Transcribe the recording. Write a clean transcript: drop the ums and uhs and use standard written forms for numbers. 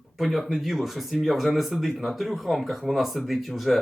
Понятне діло, що сім'я вже не сидить на трьох рамках, вона сидить вже.